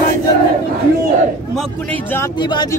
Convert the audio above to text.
जन्मेको थियो। म कुनै जातिवादी।